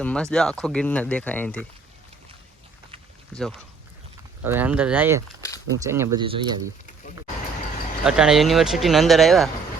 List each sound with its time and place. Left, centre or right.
0.0 s speech: centre
3.3 s speech: centre
5.4 s a sound: centre
5.8 s speech: centre
8.0 s speech: centre